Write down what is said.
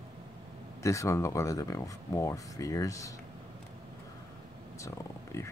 This one look a little bit more fierce. So if